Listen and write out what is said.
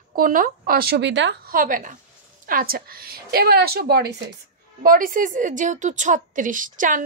কোনো অসুবিধা হবে না। আচ্ছা, এবার আসো body size. Body size যেহেতু 36, 4।